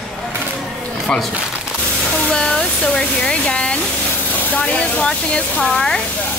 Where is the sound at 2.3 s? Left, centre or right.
Centre.